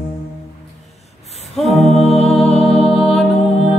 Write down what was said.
Fa.